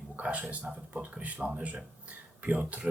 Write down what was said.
Łukasza jest nawet podkreślone, że Piotr